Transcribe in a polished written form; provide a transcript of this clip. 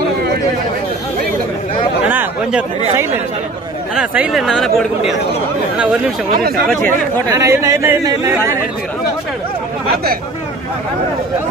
அண்ணா கொஞ்சம் சைடில் அண்ணா, சைடில் இருந்தா தானே எடுக்க முடியும். அண்ணா ஒரு நிமிஷம், ஒரு நிமிஷம். என்ன என்ன என்ன என்ன எடுத்துக்கிறேன்.